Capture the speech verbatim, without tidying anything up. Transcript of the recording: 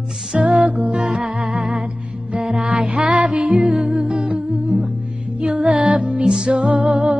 So glad that I have you. You love me so.